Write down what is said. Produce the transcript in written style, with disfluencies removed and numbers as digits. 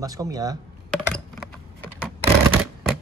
Baskom ya.